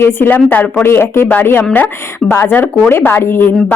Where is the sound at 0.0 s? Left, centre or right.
Left.